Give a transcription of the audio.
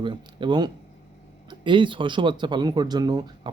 এবং এই 600 বাচ্চা পালন করার জন্য।